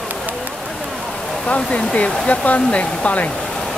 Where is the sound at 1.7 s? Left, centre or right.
Left.